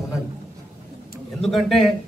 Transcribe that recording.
ఉన్నది. ఎందుకంటే